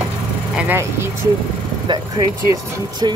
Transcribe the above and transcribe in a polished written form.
And that YouTube, that craziest YouTube.